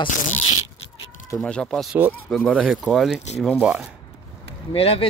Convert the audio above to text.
Né? A turma já passou, agora recolhe e vambora. Primeira vez.